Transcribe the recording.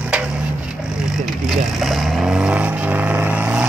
Ayan, pila.